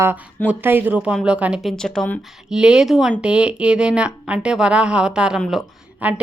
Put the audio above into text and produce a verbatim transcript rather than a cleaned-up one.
ముత్తైదు రూపంలో కనిపించటం, లేదు అంటే ఏదైనా అంటే వరాహ అవతారంలో అంటే.